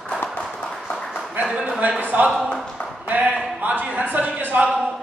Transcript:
मैं देवेंद्र भाई के साथ हूँ, मैं माजी हंसा जी के साथ हूँ।